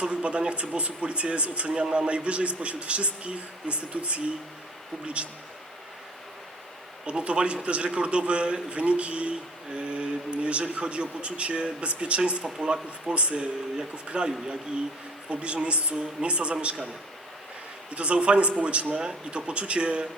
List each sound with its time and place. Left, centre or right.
0.0 s a man's voice: right
7.0 s a man's voice: right
9.7 s a man's voice: right
12.5 s speech: right
13.1 s a man's voice: right
15.3 s a man's voice: right
17.9 s a man's voice: right